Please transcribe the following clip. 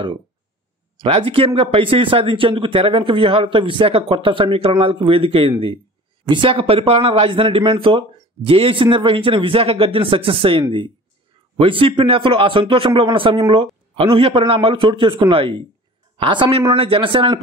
రాజకీయంగా పైచేయి సాధించేందుకు తెర వెనుక వ్యూహాలతో విశాఖ కొత్త సమీకరణాలకు వేదికైంది. విశాఖ పరిపాలనా రాజధాని డిమాండ్తో జేఏసీ నిర్వహించిన విశాఖ గర్జన సక్సెస్ అయింది. వైసీపీ నేతలు ఆ సంతోషంలో ఉన్న సమయంలో అనూహ్య పరిణామాలు చోటు చేసుకున్నాయి. ఆ సమయంలోనే జనసేనాని.